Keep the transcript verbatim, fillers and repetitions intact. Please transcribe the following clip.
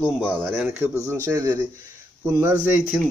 Kaplumbağalar, yani Kıbrıs'ın şeyleri. Bunlar zeytin.